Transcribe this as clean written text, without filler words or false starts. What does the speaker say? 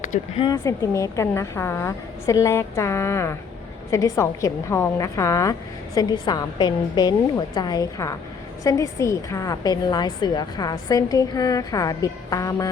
6.5 เซนติเมตรกันนะคะ เส้นแรกจ้า เส้นที่ 2 เข็มทองนะคะ เส้นที่ 3 เป็นเบ้นหัวใจค่ะ เส้นที่ 4 ค่ะ เป็นลายเสือค่ะ เส้นที่ 5 ค่ะ บิดตามา